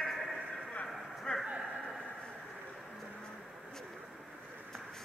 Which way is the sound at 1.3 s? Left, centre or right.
Left.